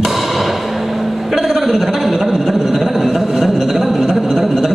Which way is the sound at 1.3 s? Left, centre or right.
Centre.